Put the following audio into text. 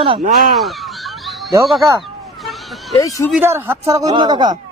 না। দেখো কাকা, এই সুবিধার হাতছাড়া করবি না কাকা।